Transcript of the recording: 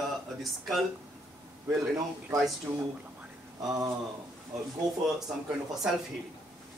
The skull will, tries to go for some kind of a self-healing.